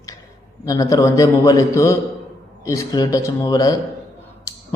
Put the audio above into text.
ನನ್ನ ಹತ್ರ ಒಂದೇ ಮೊಬೈಲ್ ಇತ್ತು, ಈ screen touch mobile.